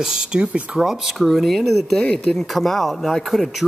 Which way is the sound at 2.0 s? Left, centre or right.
Centre.